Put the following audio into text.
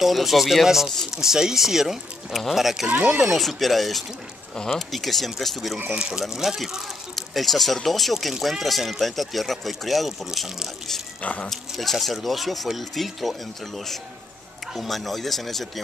Todos los sistemas se hicieron para que el mundo no supiera esto y que siempre estuviera un control Anunnaki. El sacerdocio que encuentras en el planeta Tierra fue creado por los Anunnakis. El sacerdocio fue el filtro entre los humanoides en ese tiempo.